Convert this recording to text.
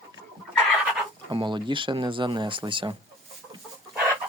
А молоді ще не занеслися.